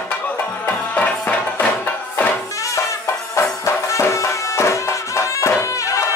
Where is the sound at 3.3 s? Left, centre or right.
Left.